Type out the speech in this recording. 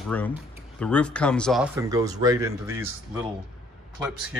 Room. The roof comes off and goes right into these little clips here.